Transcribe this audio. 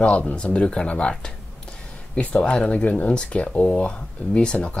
Raden som brukeren har valgt. Hvis du av en eller annen grunn ønsker å vise noe.